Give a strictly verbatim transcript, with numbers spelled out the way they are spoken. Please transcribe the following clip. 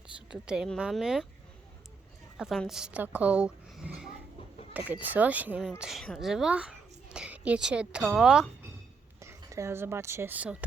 Co tutaj mamy? A więc taką, takie coś, nie wiem, jak to się nazywa. Wiecie to? Teraz zobaczcie, są.